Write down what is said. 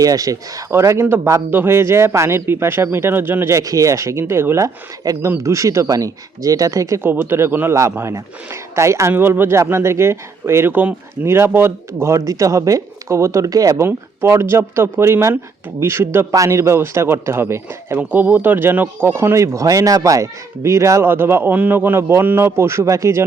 আসে। ওরা কিন্তু বাধ্য হয়ে যায় পানির পিপাসা মেটানোর জন্য যায় খেয়ে আসে, কিন্তু এগুলা একদম দূষিত পানি, যেটা থেকে কবুতরের কোনো লাভ হয় না। তাই আমি বলবো যে আপনাদেরকে এরকম নিরাপদ ঘর দিতে হবে কবুতরকে এবং পর্যাপ্ত পরিমাণ বিশুদ্ধ পানির ব্যবস্থা করতে হবে এবং কবুতর যেন কখনোই ভয় না পায়, বিড়াল অথবা অন্য কোনো বন্য পশু পাখি যেন।